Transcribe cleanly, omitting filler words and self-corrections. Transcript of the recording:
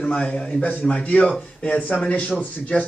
In investing in my deal. They had some initial suggestions.